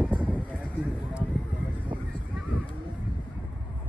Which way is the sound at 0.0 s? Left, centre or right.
Centre.